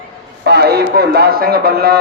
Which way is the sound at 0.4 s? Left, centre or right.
Right.